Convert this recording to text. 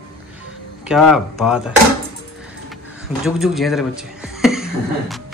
क्या बात है, जुग जुग जिए तेरे बच्चे।